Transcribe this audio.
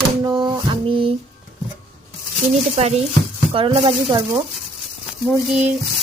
জন্য আমি কি নিতে পারি? করলা ভাজি করব। মুরগির।